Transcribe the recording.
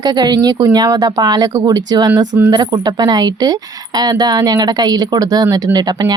ഒക്കെ കഴിഞ്ഞ് കുഞ്ഞാവത പാലൊക്കെ കുടിച്ച് വന്ന് സുന്ദര കുട്ടപ്പനായിട്ട് ഇതാ ഞങ്ങളുടെ കയ്യിൽ കൊടുത്തു തന്നിട്ടുണ്ട് കേട്ടോ. അപ്പം.